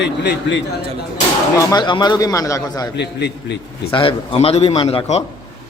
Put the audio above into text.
Please, please. અમારું બી માન રાખો સાહેબ. Please, please, please, please. સાહેબ, અમારું બી માન રાખો.